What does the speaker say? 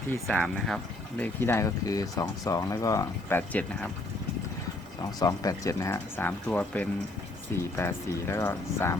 ที่ 3 นะครับ เลขที่ได้ก็คือ 22 แล้วก็ 87 นะครับ 2287 นะฮะ3ตัวเป็น 484 แล้วก็3